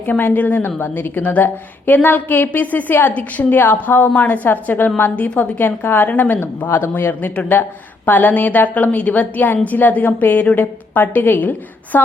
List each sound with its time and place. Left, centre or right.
0.0 s a woman's voice: left
6.7 s a woman's voice: left